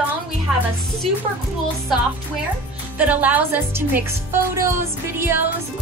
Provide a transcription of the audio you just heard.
We have a super cool software that allows us to mix photos, videos,